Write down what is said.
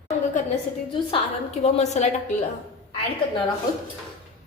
वांगं करण्यासाठी जो सारण किंवा मसाला टाकला ॲड करणार आहोत.